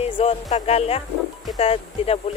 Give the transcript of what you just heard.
Zon Tagal ya. Kita tidak boleh.